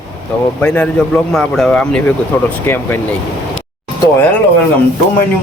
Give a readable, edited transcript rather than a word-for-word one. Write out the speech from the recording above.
તો બન્યા રહેજો બ્લોગમાં. આપણે હવે આમની ભેગું થોડો સ્કેમ કરી નાખીએ. તો hello, welcome to my new.